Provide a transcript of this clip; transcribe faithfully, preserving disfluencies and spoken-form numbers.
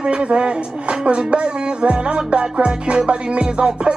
In his hand, put his baby in his hand. I'ma die crying, kid by these millions, don't play.